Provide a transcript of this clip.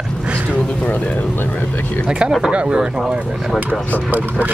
Let's do a loop around the island, land right back here. I kind of forgot we were in Hawaii right now.